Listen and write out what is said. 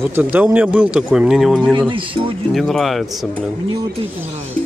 Вот, да, у меня был такой, мне он не нравится, блин. Мне вот эти нравятся.